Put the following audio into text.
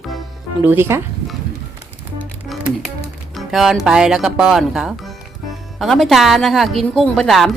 ลองดูสิคะ ช้อนไปแล้วก็ป้อนเขา เขาก็ไม่ทานนะคะ กินกุ้งไป3